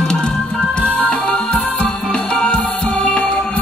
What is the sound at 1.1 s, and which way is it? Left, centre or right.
Music, centre.